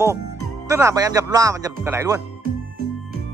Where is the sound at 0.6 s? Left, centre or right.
Centre.